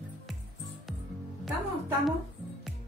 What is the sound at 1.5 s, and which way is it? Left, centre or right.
Speech, centre.